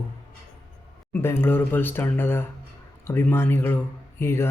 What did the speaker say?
Bengaluru Bulls ತಂಡದ ಅಭಿಮಾನಿಗಳು ಈಗ.